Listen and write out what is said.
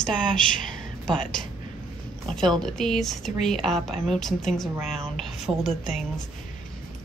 Stash, but I filled these three up. I moved some things around, folded things.